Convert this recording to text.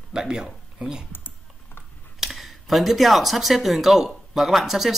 Đại biểu, đúng nhỉ? Phần tiếp theo, sắp xếp từ hình câu và các bạn sắp xếp.